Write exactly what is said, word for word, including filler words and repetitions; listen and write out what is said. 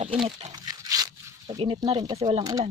Tag-init. Tag-init na rin kasi walang ulan.